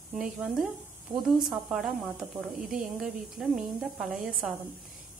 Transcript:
இன்றைக்கி வந்து புது சாப்பாடாக மாற்ற போகிறோம். இது எங்கள் வீட்டில் மீந்த பழைய சாதம்.